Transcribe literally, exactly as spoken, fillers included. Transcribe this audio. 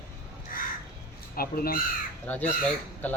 આપણું નામ? રાજેશભાઈ કલા.